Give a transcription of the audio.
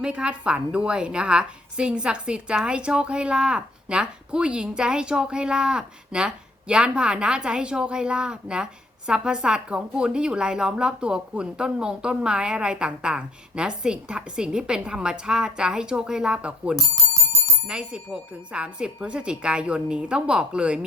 ไม่คาดฝันด้วยนะคะ สิ่งศักดิ์สิทธิ์จะให้โชคให้ลาภนะ ผู้หญิงจะให้โชคให้ลาภนะ ยานพาหนะจะให้โชคให้ลาภนะสรรพสัตว์ของคุณที่อยู่รายล้อมรอบตัวคุณต้นไม้อะไรต่างๆนะสิ่งที่เป็นธรรมชาติจะให้โชคให้ลาภกับคุณ ใน 16-30 พฤศจิกายนนี้ต้องบอกเลย